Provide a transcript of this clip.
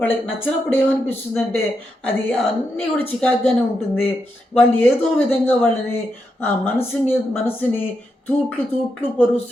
వాళ్ళకి నచ్చనప్పుడు ఏమనిపిస్తుందంటే అది అన్నీ కూడా చికాకుగానే ఉంటుంది. వాళ్ళు ఏదో విధంగా వాళ్ళని ఆ మనసుని తూట్లు తూట్లు.